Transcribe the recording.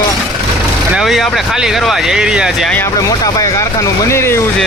અને હવે આપણે ખાલી કરવા જઈ રહ્યા છીએ. અહીંયા આપણે મોટા પાયે કારખાનું બની રહ્યું છે.